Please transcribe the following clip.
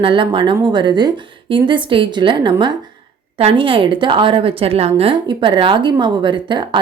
நல்ல மணமும் வருது. இந்த ஸ்டேஜில் நம்ம தனியாக எடுத்து ஆற வச்சிடலாங்க. இப்போ ராகி மாவு வறுத்த